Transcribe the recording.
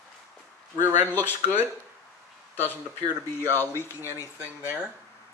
Rear end looks good. Doesn't appear to be leaking anything there.